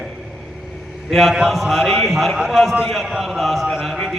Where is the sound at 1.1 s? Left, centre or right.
Centre.